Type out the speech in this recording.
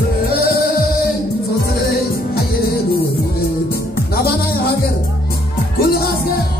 ናባና ሃገር ኩልኻ እስከ።